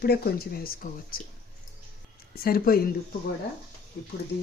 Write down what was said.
ఇప్పుడే కొంచెం వేసుకోవచ్చు. సరిపోయింది ఉప్పు కూడా. ఇప్పుడు.